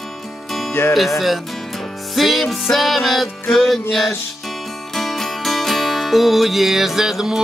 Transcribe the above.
Gyere. Hiszen szép szemed könnyes, úgy érzed.